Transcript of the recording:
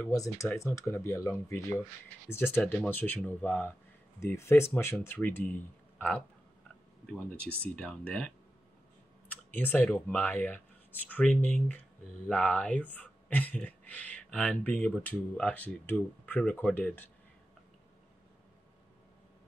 It's not going to be a long video. It's just a demonstration of the FaceMotion 3D app, the one that you see down there, inside of Maya, streaming live and being able to actually do pre-recorded.